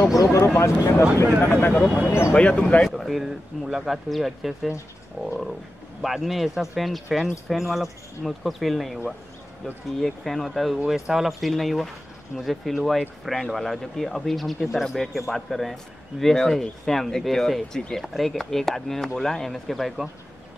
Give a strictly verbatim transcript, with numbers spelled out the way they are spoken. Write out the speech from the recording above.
Grow करो, पाँच million दस मिलियन जितना करना करो भैया तुम राइट। तो फिर मुलाकात हुई अच्छे से और बाद में ऐसा fan fan fan वाला मुझको फील नहीं हुआ, जो कि एक फ़ैन होता है वो ऐसा वाला फील नहीं हुआ, मुझे फील हुआ एक फ्रेंड वाला, जो कि अभी हम किस तरह बैठ के बात कर रहे हैं वैसे ही सेम वैसे ही। ठीक है। अरे एक, एक आदमी ने बोला एम एस के भाई को।